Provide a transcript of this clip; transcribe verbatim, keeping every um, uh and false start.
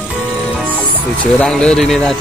Yes, tujuh orang lur ini tadi.